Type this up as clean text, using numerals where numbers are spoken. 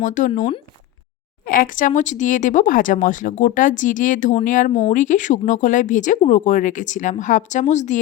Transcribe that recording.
মতো নুন, 1 চামচ দিয়ে দেবো ভাজা মশলা। গোটা জিরে, ধনে আর মৌরিকে শুকনো খোলায় ভেজে গুঁড়ো করে রেখেছিলাম। হাফ চামচ দিয়ে।